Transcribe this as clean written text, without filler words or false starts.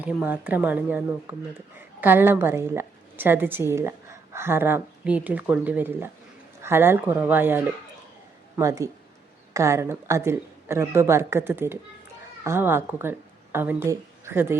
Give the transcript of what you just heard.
മാത്രമാണ് ഞാൻ നോക്കുന്നത്. കള്ളം പറയില്ല, ചതി ചെയ്യില്ല, ഹറാം വീട്ടിൽ കൊണ്ടുവരില്ല. ഹലാൽ കുറവായാലും മതി, കാരണം അതിൽ റബ്ബ് ബർക്കത്ത് തരും. ആ വാക്കുകൾ അവന്റെ ഹൃദയം.